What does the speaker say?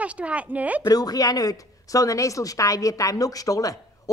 Hast du halt nicht? Brauche ich auch nicht. So ein Eselstein wird einem nur gestohlen.